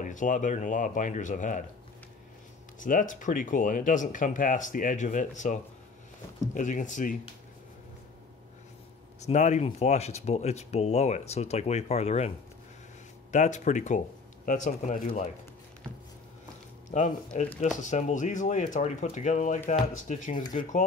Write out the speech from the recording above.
It's a lot better than a lot of binders I've had. So that's pretty cool, and it doesn't come past the edge of it, so as you can see, it's not even flush, it's below it, so it's like way farther in. That's pretty cool. That's something I do like. It disassembles easily. It's already put together like that. The stitching is good quality.